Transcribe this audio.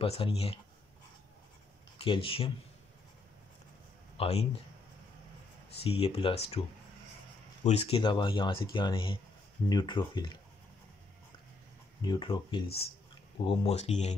पास आनी है calcium ion Ca+2। और इसके अलावा यहाँ से क्या आने हैं, न्यूट्रोफिल्स, वो मोस्टली।